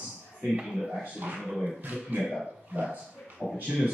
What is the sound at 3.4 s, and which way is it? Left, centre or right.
Speech, centre.